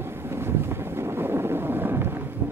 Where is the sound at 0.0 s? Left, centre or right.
Right.